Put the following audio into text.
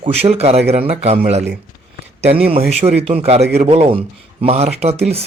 कुशल कारागिरांना काम मिळाले. त्यांनी महेश्वर इथून कारागीर बोलावून महाराष्ट्रातील.